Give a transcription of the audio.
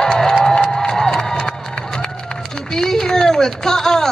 To be here with Ta'a.